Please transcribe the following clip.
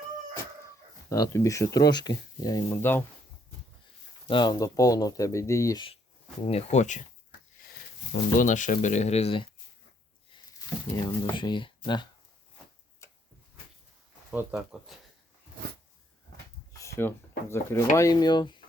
На тобі ще трошки, я йому дав. На, до повно в тебе, йди їж. Не хоче. Вон дона ще бери, гризи. Є, вон ще є. На. Отак от. Все, закриваємо його.